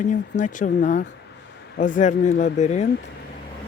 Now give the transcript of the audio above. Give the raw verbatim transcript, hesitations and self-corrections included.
На човнах, озерний лабіринт.